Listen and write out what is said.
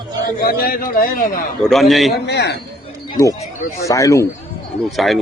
ตัวใหญ่เท่าไหร่แล้วน่ะ ตัวดอนใหญ่ ลูกสายลุง ลูกสายลุง